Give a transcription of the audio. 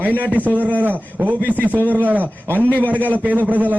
Minority సోదరులారా, OBC సోదరులారా, అన్ని వర్గాల పేద ప్రజల.